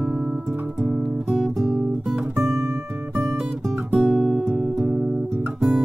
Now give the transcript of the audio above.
(no speech)